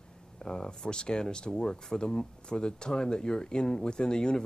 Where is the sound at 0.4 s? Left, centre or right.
Left.